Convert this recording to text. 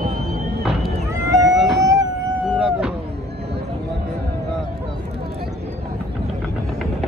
पूरा।